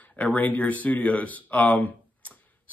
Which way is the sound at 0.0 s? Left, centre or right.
Left.